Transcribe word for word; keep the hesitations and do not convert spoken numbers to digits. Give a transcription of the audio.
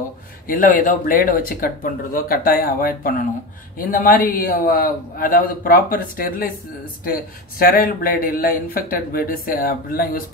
இல்லை ஏதோ பிளேடை வச்சு கட் பண்ணுறதோ கட்டாயம் அவாய்ட் பண்ணணும். இந்த மாதிரி அதாவது proper sterilise sterile blade இல்லை இன்ஃபெக்டட் பிளேடு அப்படிலாம் யூஸ்.